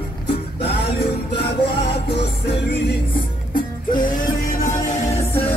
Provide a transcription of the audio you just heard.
Dale un trago a José Luis, que viva ese.